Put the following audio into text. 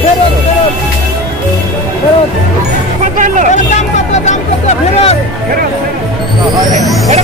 ফেরত ফেরত ফেরত। দাম কত? দাম কত? ফেরত।